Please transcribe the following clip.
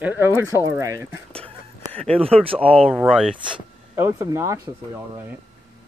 It looks alright. It looks alright. It looks obnoxiously alright.